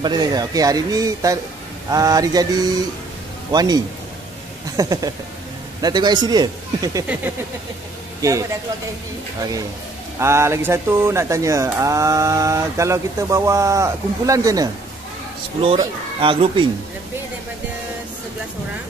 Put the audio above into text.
Pada saya. Okey, hari ni hari jadi Wani. Nak tengok IC dia? Okey. Dah keluar KFC. Okey. Lagi satu nak tanya, kalau kita bawa kumpulan macam mana? 10 orang, grouping. Lebih daripada 11 orang.